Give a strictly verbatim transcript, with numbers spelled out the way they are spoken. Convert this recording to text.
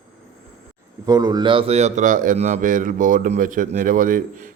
ഇപ്പോൾ ഉല്ലാസയാത്ര എന്ന പേരിൽ ബോർഡും വെച്ച് നിരവധി.